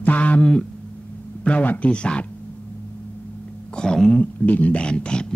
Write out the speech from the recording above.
ตาม ประวัติศาสตร์ ของดินแดนแถบ